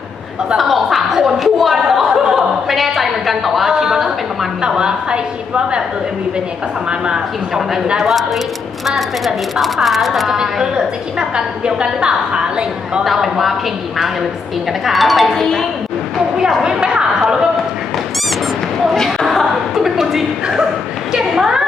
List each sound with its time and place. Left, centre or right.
0.5 s a sound: centre
4.6 s a woman's voice: centre
7.9 s speech: centre
13.2 s speech: centre
14.8 s speech: centre
16.6 s speech: centre
18.9 s chuckle: centre
21.1 s a woman's voice: centre